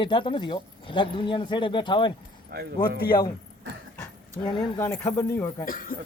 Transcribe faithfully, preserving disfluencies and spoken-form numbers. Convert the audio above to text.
બેઠા તો નથી હો, કદાચ દુનિયાના છેડે બેઠા હોય ને ગોતી આવું અહીંયા, એમ કાને ખબર નહીં હોય કાંઈ.